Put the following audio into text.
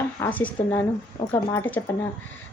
ఆశిస్తున్నాను. ఒక మాట చెప్పనా?